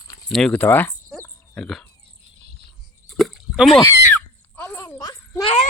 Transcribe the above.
నువ్వు ఎక్కుతావా? ఎక్కు. అమ్మో.